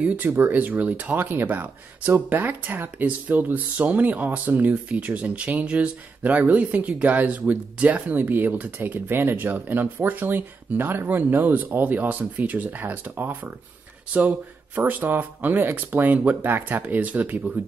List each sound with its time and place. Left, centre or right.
0.0 s speech: right
14.8 s speech: right